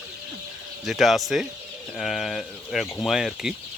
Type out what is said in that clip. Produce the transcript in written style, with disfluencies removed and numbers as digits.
যেটা আছে, এরা ঘুমায় আর কি।